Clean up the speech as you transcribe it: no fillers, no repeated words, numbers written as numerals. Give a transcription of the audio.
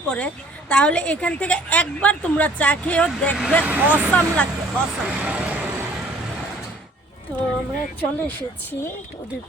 পরে, তাহলে এখান থেকে একবার তোমরা চা খেয়েও দেখবে, অসাম লাগবে, অসাম। তো আমরা চলে এসেছি।